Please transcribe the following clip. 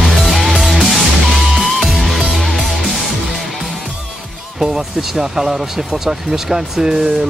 Połowa stycznia, hala rośnie w oczach. Mieszkańcy